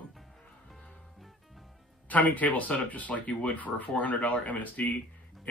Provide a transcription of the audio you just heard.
Timing table setup just like you would for a $400 MSD.